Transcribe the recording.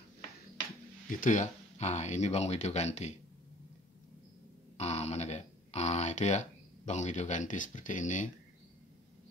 Gitu ya. Nah, ini Bang Widio ganti. Nah, mana dia? Nah, itu ya. Bang Widio ganti seperti ini.